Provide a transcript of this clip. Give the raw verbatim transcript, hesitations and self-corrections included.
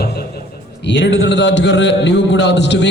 ಎರಡು ತಂಡದ ಆಟಗಾರರು ನೀವು ಕೂಡ ಆದಷ್ಟು ಬೇಗ.